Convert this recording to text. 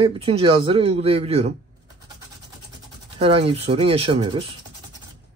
Bütün cihazlara uygulayabiliyorum. Herhangi bir sorun yaşamıyoruz.